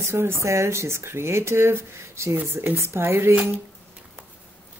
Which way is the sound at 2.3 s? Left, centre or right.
Right.